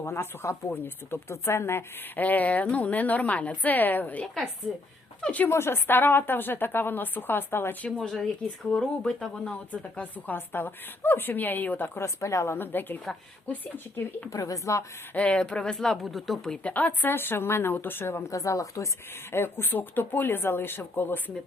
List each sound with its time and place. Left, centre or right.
0.0 s speech: left
2.1 s a woman's voice: left
4.6 s speech: centre
5.5 s a woman's voice: left
7.9 s speech: centre
10.3 s a woman's voice: left
11.9 s speech: left
12.5 s a woman's voice: left
14.3 s a woman's voice: left
15.1 s speech: left; by 16.6 s centre
16.7 s a woman's voice: left
17.2 s a woman's voice: left
18.3 s a woman's voice: left
19.3 s a woman's voice: left